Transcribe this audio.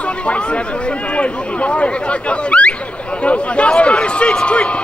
27. Just go to 6, quick!